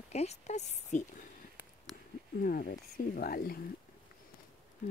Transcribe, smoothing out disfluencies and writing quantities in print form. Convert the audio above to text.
Que estas sí. A ver si valen.